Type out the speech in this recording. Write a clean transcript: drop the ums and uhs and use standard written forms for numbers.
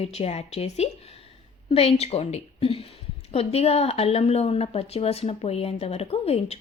మిర్చి యాడ్ చేసి వేయించుకోండి. కొద్దిగా అల్లంలో ఉన్న పచ్చివాసన పోయేంత వరకు వేయించుకోండి.